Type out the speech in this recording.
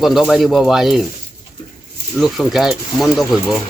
গন্ধ বাইরিব বাড়ি, লোক সংখ্যায় মন্দ কইব।